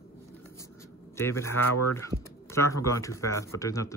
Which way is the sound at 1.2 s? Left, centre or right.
Centre.